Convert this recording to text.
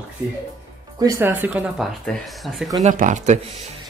Questa è la seconda parte. La seconda parte.